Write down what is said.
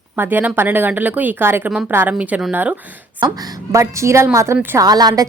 మధ్యాహ్నం 12 గంటలకు ఈ కార్యక్రమం ప్రారంభించనున్నారు. బట్ చీరలు మాత్రం చాలా అంటే.